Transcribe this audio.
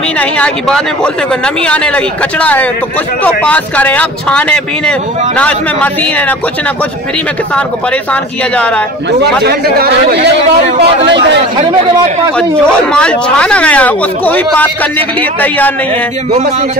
नमी नहीं आएगी, बाद में बोलते हैं नमी आने लगी, कचरा है, तो कुछ तो पास करें। आप छाने बीने ना, इसमें मशीन है ना कुछ ना कुछ, फ्री में किसान को परेशान किया जा रहा है। और जो माल छाना गया उसको भी पास करने के लिए तैयार नहीं है।